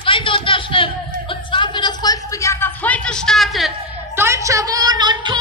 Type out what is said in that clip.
Zweite Unterschrift, und zwar für das Volksbegehren, das heute startet. Deutsche Wohnen und